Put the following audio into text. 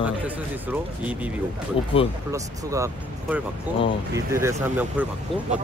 하트 suited로 EBB 오픈. 오픈. 플러스 2가 call 받고 middle에서 한 명 call 받고.